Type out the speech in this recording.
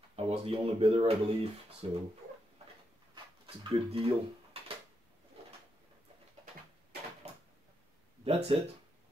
I was the only bidder, I believe, so it's a good deal. That's it.